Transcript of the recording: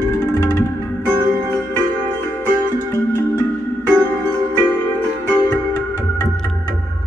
(no speech)